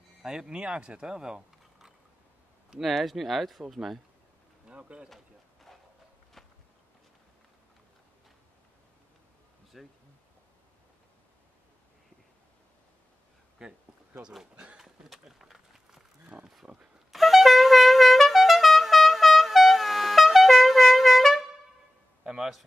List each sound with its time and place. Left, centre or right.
0.2 s speech: centre
4.6 s speech: centre
5.1 s a sound: centre
6.4 s walk: centre
9.7 s speech: centre
13.6 s speech: centre
14.5 s a sound: centre
14.8 s a sound: centre
17.1 s music: centre
22.2 s a man's voice: centre